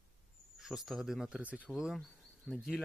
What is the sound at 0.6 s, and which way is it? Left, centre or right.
Speech, centre.